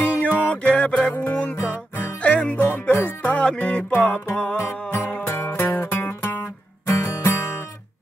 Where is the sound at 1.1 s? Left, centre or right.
Left.